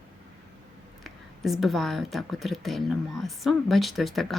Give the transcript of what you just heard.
Збиваю так от ретельно масу. Бачите, ось так.